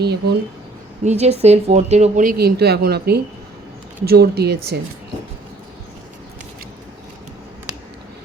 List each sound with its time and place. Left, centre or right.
0.0 s speech: right
1.0 s speech: right